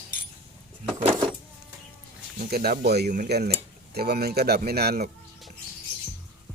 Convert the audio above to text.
มันก็ดับบ่อยอยู่เหมือนกันแหละแต่ว่ามันก็ดับไม่นานหรอก